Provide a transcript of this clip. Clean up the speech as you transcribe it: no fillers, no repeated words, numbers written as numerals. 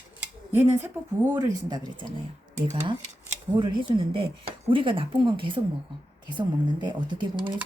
얘는 세포 보호를 해준다 그랬잖아요. 얘가 보호를 해주는데 우리가 나쁜 건 계속 먹어. 계속 먹는데 어떻게 보호해?